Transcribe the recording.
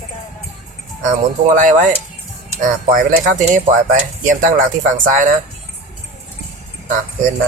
หมุนพวงมาลัยไว้ ปล่อยไปเลยครับทีนี้ปล่อยไปเตรียมตั้งหลักที่ฝั่งซ้ายนะ คืนมา